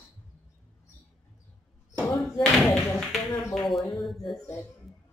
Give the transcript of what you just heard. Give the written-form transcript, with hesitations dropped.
1,17, uma cena boa, hein? 1,17.